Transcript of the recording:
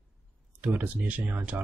သူ့ရဲ့ destination ကကြ